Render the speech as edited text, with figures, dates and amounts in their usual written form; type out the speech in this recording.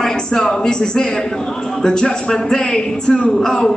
Right, so this is it, the Judgment Day 2.